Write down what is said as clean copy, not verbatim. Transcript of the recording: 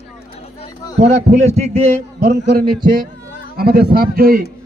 পরাগ ফুলের স্টিক দিয়ে বরণ করে নিচ্ছে আমাদের সাপজয়ী।